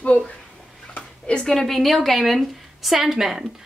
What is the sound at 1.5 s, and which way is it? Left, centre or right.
A woman's voice, centre.